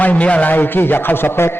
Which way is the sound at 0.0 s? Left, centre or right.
Left.